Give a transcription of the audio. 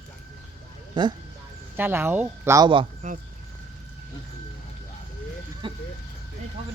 ฮะ จ้าเหลา เราบ่ ครับ